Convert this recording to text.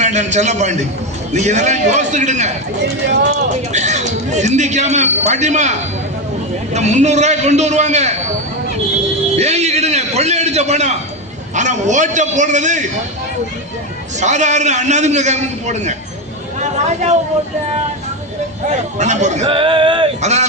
வேண்டாம் செல்லப்பாண்டி, நீங்க இதெல்லாம் யோசிச்சுக்கிடுங்க. சிந்திக்காம பாட்டிமா இந்த 300 ரூபாய் கொண்டு வருவாங்க, வாங்கிக்கிடுங்க, கொள்ளையடிச்ச பணம். ஆனா ஓட்ட போடுறது சாதாரண அண்ணாதிமுக காரனுக்கு போடுங்க. அண்ணா போடுங்க. அதனால.